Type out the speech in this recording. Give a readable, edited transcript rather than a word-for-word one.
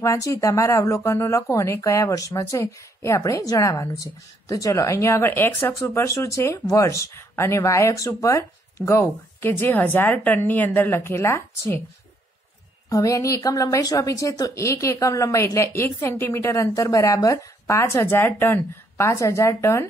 વાંચી તમારા અવલોકનો લખો અને કયા વર્ષમાં છે એ આપણે જણાવવાનું છે. તો ચલો, અહીંયા આગળ એક્સ અક્ષ ઉપર શું છે? વર્ષ, અને વાય અક્ષ ઉપર ઘઉં, કે જે 1000 ટનની અંદર લખેલા છે. હવે એની એકમ લંબાઈ શું આપી છે? તો એક એકમ લંબાઈ એટલે 1 સેન્ટીમીટર અંતર બરાબર 5000 ટન, 5000 ટન.